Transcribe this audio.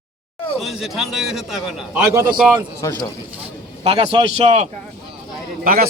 আয় কতক্ষণ? 600। পাকা 600, পাকা।